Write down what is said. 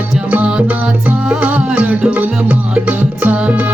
मानाचा रडवलं मानचा.